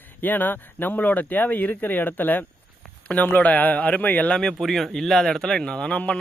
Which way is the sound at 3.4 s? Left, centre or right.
Left.